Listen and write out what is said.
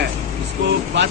उसको बात।